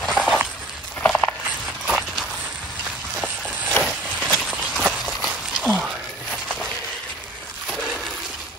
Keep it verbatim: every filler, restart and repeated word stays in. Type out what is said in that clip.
Oh.